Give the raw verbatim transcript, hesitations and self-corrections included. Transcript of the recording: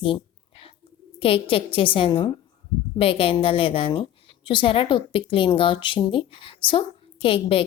Cake check చేశాను, bake అయిందా లేదా అని. చూసారా, టూత్పిక్ క్లీన్గా వచ్చింది. So cake bake.